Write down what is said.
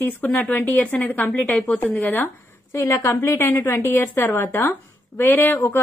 తీసుకున్న 20 ఇయర్స్ అనేది కంప్లీట్ అయిపోతుంది కదా. సో ఇలా కంప్లీట్ అయిన 20 ఇయర్స్ తర్వాత వేరే ఒక